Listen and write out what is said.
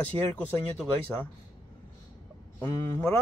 Share ko sa inyo to guys ha. Marami.